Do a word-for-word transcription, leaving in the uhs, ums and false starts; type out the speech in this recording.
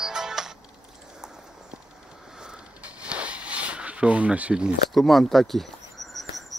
Що у нас сьогодні? Туман так і.